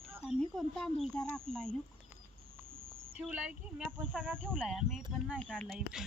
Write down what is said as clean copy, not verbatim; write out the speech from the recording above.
आणि कोण तांदूळचा राखलाय ह्यो? ठेवलाय की मी आपण सगळा ठेवलाय, मी पण नाही काढला एक पण.